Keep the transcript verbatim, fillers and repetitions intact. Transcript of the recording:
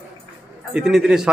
इतनी इतनी।